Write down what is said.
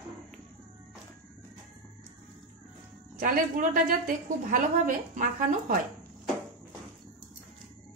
চালের গুঁড়োটা যাতে খুব ভালোভাবে মাখানো হয়।